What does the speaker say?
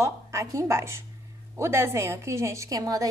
Aqui embaixo. O desenho aqui, gente, quem manda